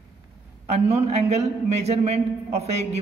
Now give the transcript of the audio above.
Unknown angle measurement of a given.